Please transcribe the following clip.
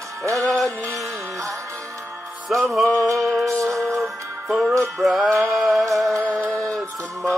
And I need some hope for a bright tomorrow.